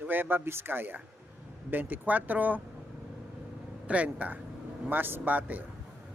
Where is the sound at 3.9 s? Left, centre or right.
Right.